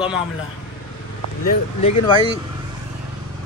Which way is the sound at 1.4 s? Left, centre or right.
Centre.